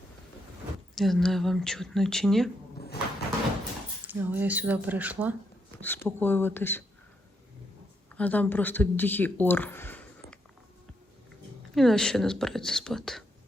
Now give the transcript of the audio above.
Не знаю, вам чутно чи ні. Але я сюди прийшла заспокоюватись. А там просто дикий ор. Він ще не збирається спати.